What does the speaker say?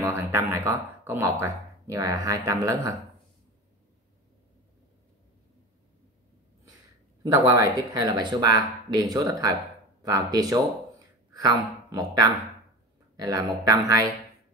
Hàng trăm này có 1 rồi, như vậy là 200 lớn hơn. Chúng ta qua bài tiếp theo là bài số 3, điền số tích hợp vào tia số 0, 100. Đây là 100 hay.